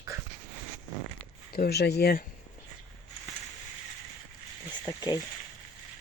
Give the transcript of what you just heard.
Тоже є ось такий.